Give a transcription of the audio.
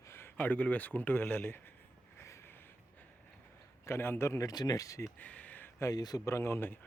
అడుగులు వేసుకుంటూ వెళ్ళాలి. కానీ అందరూ నడిచి నడిచి అవి శుభ్రంగా ఉన్నాయి.